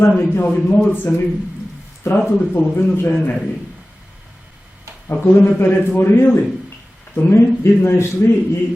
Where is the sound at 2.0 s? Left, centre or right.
Left.